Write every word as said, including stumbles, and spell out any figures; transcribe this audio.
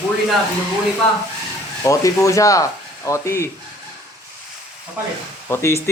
Bully na, binubuli pa. O T po siya. O T. Kapalit. Autistic.